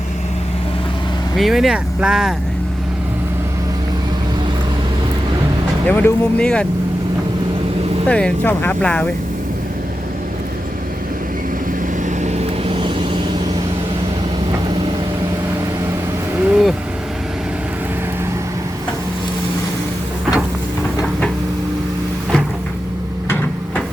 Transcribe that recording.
มีไหมเนี่ย ปลา เดี๋ยวมาดูมุมนี้กัน เต้ยชอบหาปลาเว้ย อู้